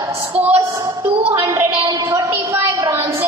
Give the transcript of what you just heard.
Scores 235 runs.